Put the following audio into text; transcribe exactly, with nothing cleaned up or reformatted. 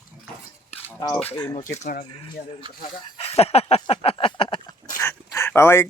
Tao pa imo chip nga naglinya dito sa Pamay.